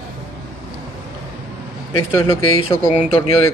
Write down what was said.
Esto es lo que hizo con un tornillo de